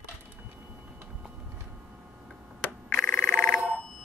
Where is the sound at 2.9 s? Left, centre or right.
Left.